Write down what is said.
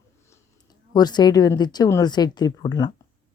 ஒரு சைடு வந்துச்சு, இன்னொரு சைடு திருப்பி விடலாம்.